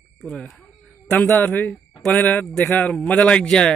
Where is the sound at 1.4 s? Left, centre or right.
Left.